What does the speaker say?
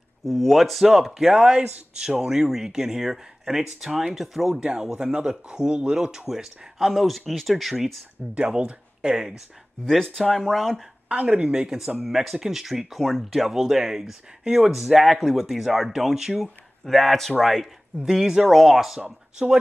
What's up, guys? Tony Rican here, and it's time to throw down with another cool little twist on those Easter treats, deviled eggs. This time round, I'm going to be making some Mexican street corn deviled eggs. And you know exactly what these are, don't you? That's right, these are awesome. So let's